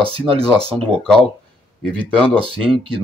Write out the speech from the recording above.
A sinalização do local, evitando assim que